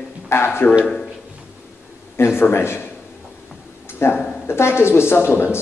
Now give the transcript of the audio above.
Accurate information. Now, the fact is with supplements,